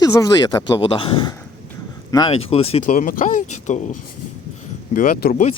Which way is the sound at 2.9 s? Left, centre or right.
Left.